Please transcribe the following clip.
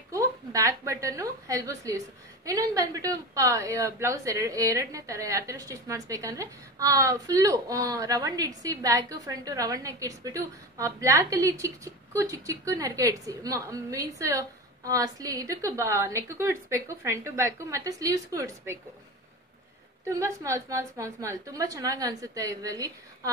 Back button, elbow sleeves. ಇನ್ನೊಂದು ಬಂದ್ಬಿಟ್ಟು blouse ಎರಡನೇ ಥರ ಯಾವ ಥರ ಸ್ಟಿಚ್ ಮಾಡಿಸ್ಬೇಕಂದ್ರೆ ಫುಲ್ಲು ರವಂಡ್ ಇಡ್ಸಿ, ಬ್ಯಾಕ್ ಫ್ರಂಟು ರವಂಡ್ ನೆಕ್ ಇಡ್ಸ್ಬಿಟ್ಟು ಬ್ಲ್ಯಾಕಲ್ಲಿ ಚಿಕ್ಕ ಚಿಕ್ಕ ಚಿಕ್ಕ ಚಿಕ್ಕ ನೆರಿಗೆ ಇಡ್ಸಿ. ಮೀನ್ಸ್ ಇದಕ್ಕೂ ನೆಕ್ಗೂ ಇಡಿಸ್ಬೇಕು, ಫ್ರಂಟು ಬ್ಯಾಕು ಮತ್ತು ಸ್ಲೀವ್ಸ್ಗೂ ಇಡಿಸ್ಬೇಕು. ತುಂಬ small small small small ತುಂಬ ಚೆನ್ನಾಗಿ ಅನಿಸುತ್ತೆ ಇದರಲ್ಲಿ.